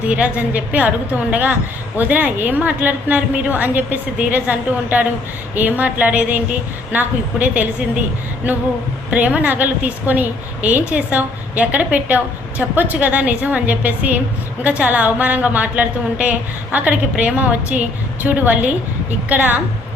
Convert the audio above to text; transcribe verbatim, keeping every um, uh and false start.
ధీరజ్ అని చెప్పి అడుగుతూ ఉండగా, వదిన ఏం మాట్లాడుతున్నారు మీరు అని చెప్పేసి ధీరజ్ అంటూ ఉంటాడు. ఏం మాట్లాడేదేంటి, నాకు ఇప్పుడే తెలిసింది, నువ్వు ప్రేమ నగలు తీసుకొని ఏం చేసావు, ఎక్కడ పెట్టావు, చెప్పొచ్చు కదా నిజం అని చెప్పేసి ఇంకా చాలా అవమానంగా మాట్లాడుతూ ఉంటే అక్కడికి ప్రేమ వచ్చి, చూడు వల్లి, ఇక్కడ.